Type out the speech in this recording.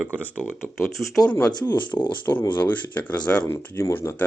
Використовувати. Тобто цю сторону, а цю сторону залишить як резервну, тоді можна.